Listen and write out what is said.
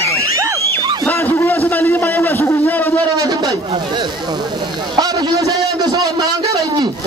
Naa shukulo osina linyi mayeu ashukunye oloduo ororoki ntae. Atushuko esiai enkisuma naa nkera inyi.